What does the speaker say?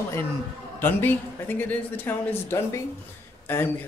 In Dunby, I think it is, the town is Dunby. And we have